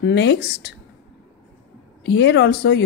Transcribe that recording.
Next, here also you